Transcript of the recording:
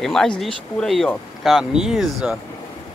Tem mais lixo por aí, ó. Camisa.